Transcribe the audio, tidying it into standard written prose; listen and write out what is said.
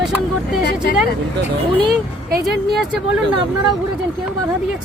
করতে এসেছিলেন, উনি এজেন্ট নিয়ে এসেছে, বলুন না, আপনারাও ঘুরেছেন, কেউ বাধা দিয়েছে?